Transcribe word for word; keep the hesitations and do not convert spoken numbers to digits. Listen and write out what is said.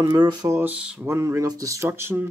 Mirror Force, one Ring of Destruction.